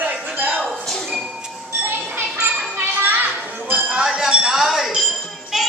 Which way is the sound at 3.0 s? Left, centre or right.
Right.